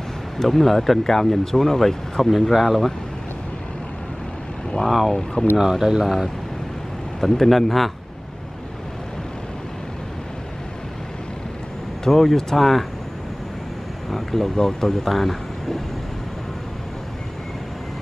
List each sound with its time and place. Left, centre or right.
0.4 s speech: centre
2.5 s speech: centre
4.8 s speech: centre
5.1 s speech: left
5.6 s speech: centre
7.2 s speech: centre
12.1 s speech: centre
14.1 s speech: centre
15.0 s speech: centre